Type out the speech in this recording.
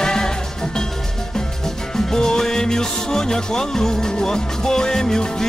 Boêmio sonha com a lua, boêmio.